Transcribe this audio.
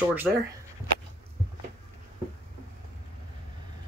Storage there.